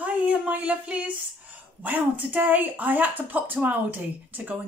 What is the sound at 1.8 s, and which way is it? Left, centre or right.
Speech, right.